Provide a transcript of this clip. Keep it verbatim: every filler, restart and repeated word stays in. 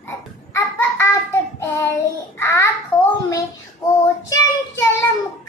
अब आट पहली आंखों में वो चंचल मुख।